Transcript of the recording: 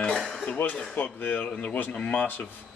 If there wasn't a plug there and there wasn't a massive